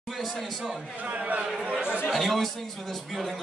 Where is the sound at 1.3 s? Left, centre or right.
Right.